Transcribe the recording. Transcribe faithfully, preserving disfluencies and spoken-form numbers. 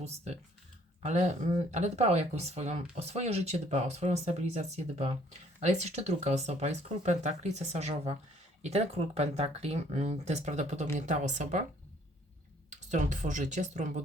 Pusty. Ale, mm, ale dba o jakąś swoją, o swoje życie dba, o swoją stabilizację dba. Ale jest jeszcze druga osoba, jest król Pentakli, cesarzowa. I ten król Pentakli mm, to jest prawdopodobnie ta osoba, z którą tworzycie, z którą budujecie.